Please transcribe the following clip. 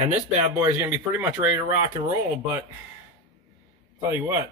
And this bad boy is going to be pretty much ready to rock and roll, but I'll tell you what,